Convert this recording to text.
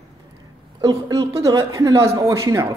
القدرة، إحنا لازم أول شيء نعرف.